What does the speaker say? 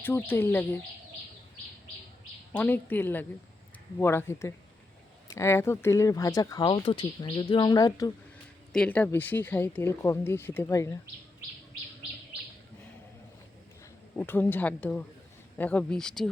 প্রচুর তেল লাগে, অনেক তেল লাগে বড়া খেতে। আর এত তেলের ভাজা খাওয়াও তো ঠিক না, যদিও আমরা একটু তেলটা বেশিই খাই, তেল কম দিয়ে খেতে পারি না। উঠোন ঝাড় দেবো, দেখো বৃষ্টি।